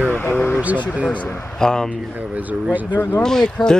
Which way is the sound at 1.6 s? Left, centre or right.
Centre.